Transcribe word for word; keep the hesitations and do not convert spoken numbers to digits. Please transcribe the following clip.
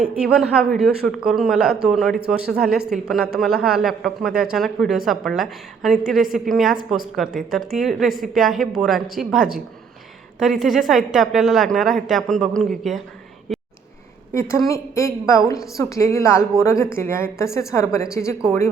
Even हा video shoot करून मला दोन अडीच वर्ष झाले असतील, पण आता मला हा लॅपटॉपमध्ये अचानक व्हिडिओ सापडला आणि ती रेसिपी मी आज पोस्ट करते. तर ती रेसिपी आहे बोरांची भाजी. तर इथे जे साहित्य आपल्याला लागणार आहे ते आपण बघून घेऊया. इथं मी एक बाऊल सुकलेली लाल बोरं घेतलेली आहेत, तसेच हरभऱ्याची जी कोवळी.